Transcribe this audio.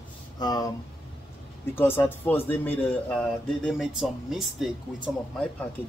Because at first they made some mistake with some of my packages.